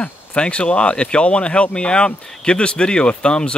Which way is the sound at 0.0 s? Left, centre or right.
Left.